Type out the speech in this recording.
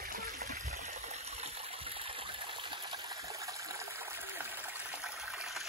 (no speech)